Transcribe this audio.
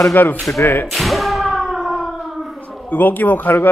軽々振ってて、動きも軽々。